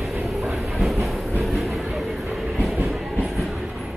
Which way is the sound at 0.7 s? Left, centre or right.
Centre.